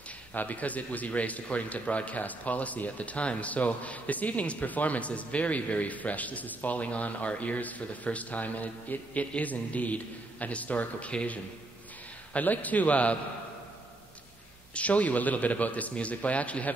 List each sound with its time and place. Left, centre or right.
0.3 s speech: left
12.4 s speech: left
14.7 s speech: left